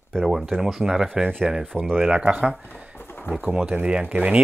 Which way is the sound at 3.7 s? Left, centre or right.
Centre.